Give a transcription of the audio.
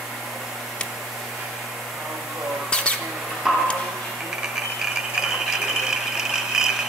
(no speech)